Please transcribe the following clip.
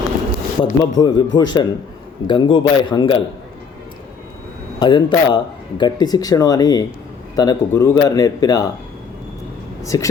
పద్మవిభూషణ్ గంగూబాయ్ హంగల్ అదంతా గట్టి శిక్షణ అని తనకు గురువుగారు నేర్పిన శిక్ష.